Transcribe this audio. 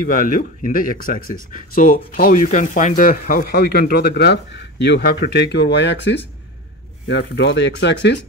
Value in the x-axis. So how you can find the how you can draw the graph? You have to take your y-axis, you have to draw the x-axis.